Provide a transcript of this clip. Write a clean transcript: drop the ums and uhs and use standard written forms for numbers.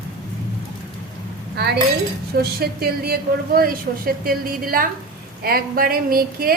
আর এই সর্ষের তেল দিয়ে করব, এই সর্ষের তেল দিয়ে দিলাম। একবারে মেখে।